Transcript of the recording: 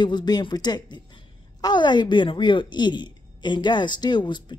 Was being protected. I was out here being a real idiot, and God still was.